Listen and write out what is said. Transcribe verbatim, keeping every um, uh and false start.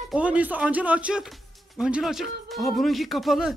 Aa Nisa, Angela açık. Angela açık. Aa, bununki kapalı.